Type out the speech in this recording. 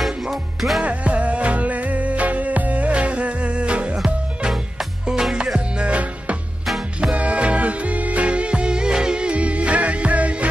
More clearly. Oh yeah, now. Clearly. Yeah.